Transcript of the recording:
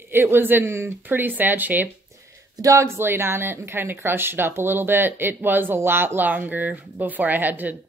It was in pretty sad shape. The dogs laid on it and kind of crushed it up a little bit. It was a lot longer before I had to